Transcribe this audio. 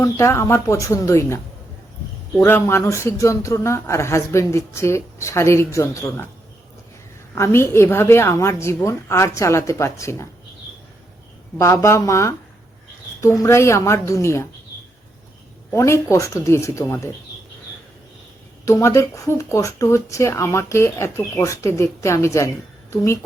জীবনটা আমার পছন্দই না। ওরা মানসিক যন্ত্রণা আর হাজবেন্ড দিচ্ছে শারীরিক যন্ত্রণা। আমি এভাবে আমার জীবন আর চালাতে পারছি না। বাবা মা, তোমরাই আমার দুনিয়া। অনেক কষ্ট দিয়েছি তোমাদের। তোমাদের খুব কষ্ট হচ্ছে আমাকে এত কষ্টে দেখতে, আমি জানি। তুমি।